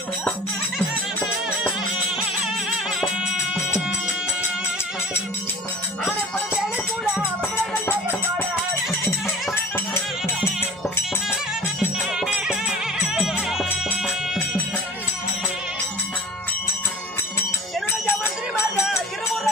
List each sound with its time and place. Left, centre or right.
6.0 s music: centre
8.8 s music: centre
12.1 s music: centre
18.0 s a sound: left
18.9 s run: centre